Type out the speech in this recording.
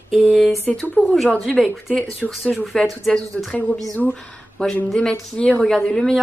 Et c'est tout pour aujourd'hui. Bah écoutez, sur ce, je vous fais à toutes et à tous de très gros bisous. Moi je vais me démaquiller, regarder le meilleur.